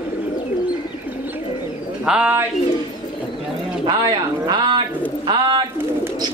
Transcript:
Hai. Haya, 8, 8.